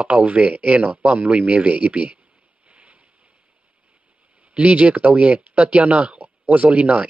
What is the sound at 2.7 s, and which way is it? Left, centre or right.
Boat, right.